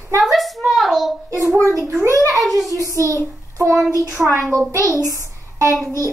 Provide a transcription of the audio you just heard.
Now this model is where the green edges you see form the triangle base and the